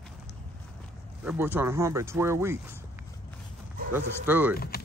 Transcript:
That boy trying to hump at 12 weeks. That's a stud.